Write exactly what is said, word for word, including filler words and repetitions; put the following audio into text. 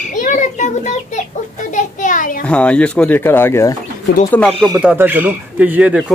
ये वाला कबूतर उसको देखते आ गया। हाँ, ये इसको देखकर आ गया है। तो दोस्तों मैं आपको बताता चलूँ कि ये देखो।